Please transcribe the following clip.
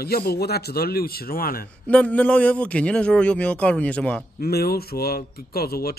要不我咋知道60、70万呢？那老岳父给你的时候有没有告诉你什么？没有说告诉我。